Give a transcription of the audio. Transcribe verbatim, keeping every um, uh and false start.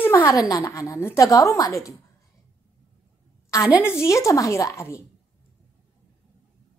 ዝመሃረና ንዓና ንተጋሩ ማለት እዩ። ኣነ ንዝየ ተማሂረ ዓብየ።